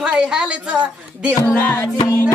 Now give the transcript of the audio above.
भइहाल्छ दिउला।